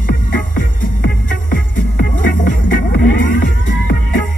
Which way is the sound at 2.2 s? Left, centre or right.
Left.